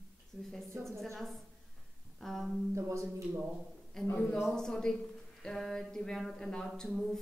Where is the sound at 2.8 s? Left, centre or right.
Right.